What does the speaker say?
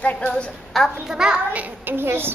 That goes up the mountain. And here's